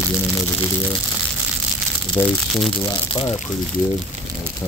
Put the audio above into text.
Again, another video. They seem to light fire pretty good.